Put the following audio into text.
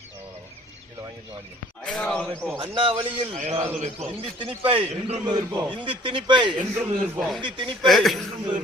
அண்ணா வழியில் இந்தி திணிப்பை, இந்தி திணிப்பை, இந்தி திணிப்பை.